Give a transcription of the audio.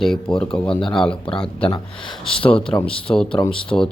పూర్వక వందనాలు, ప్రార్థన, స్తోత్రం, స్తోత్రం, స్తోత్రం.